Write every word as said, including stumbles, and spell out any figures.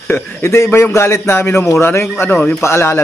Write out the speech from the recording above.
Hindi, iba yung galit namin umura. Ano yung ano, yung paalala.